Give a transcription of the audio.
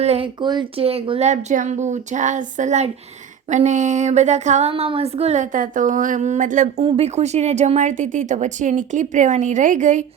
કુલચે, ગુલાબજાંબુ, છાશ, સલાડ અને બધા ખાવામાં મશગુલ હતા. તો મતલબ હું બી ખુશીને જમાડતી હતી, તો પછી એની ક્લિપ લેવાની રહી ગઈ.